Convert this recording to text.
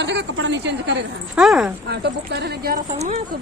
जगह कपड़ा नहीं चेंज करे रहे। हाँ। ऑटो बुक करे रहे 1100 में।